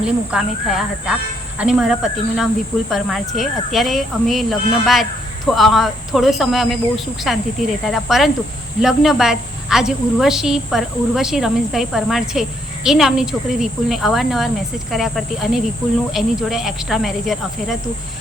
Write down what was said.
મુકામે થયા હતા અને મારા પતિનું નામ વિપુલ પરમાર છે. અત્યારે અમે લગ્ન બાદ થોડો સમય અમે બહુ સુખ શાંતિથી રહેતા હતા, પરંતુ લગ્ન બાદ આજે ઉર્વશી રમેશભાઈ પરમાર છે એ નામની છોકરી વિપુલને અવારનવાર મેસેજ કર્યા કરતી અને વિપુલનું એની જોડે એક્સ્ટ્રા મેરેજલ અફેર હતું.